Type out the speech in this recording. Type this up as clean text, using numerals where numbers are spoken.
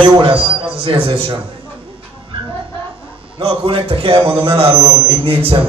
Jó lesz, az az érzésem. Na akkor nektek elmondom, elárulom így négy szem.